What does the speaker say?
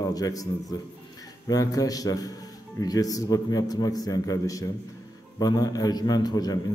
Alacaksınızdır. Ve arkadaşlar, ücretsiz bakım yaptırmak isteyen kardeşlerim bana Ercüment Hocam.